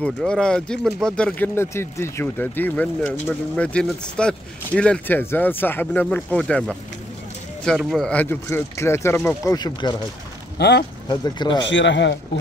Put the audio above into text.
راه ديما بدر قلنا تيدي جوده ديما من مدينة سطات إلى التازه، صاحبنا من القدامى. هذوك الثلاثة راه ما بقاوش بكر هذوك. ها هذاك راه داكشي راه.